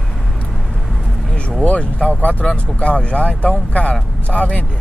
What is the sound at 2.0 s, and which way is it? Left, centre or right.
Speech, left.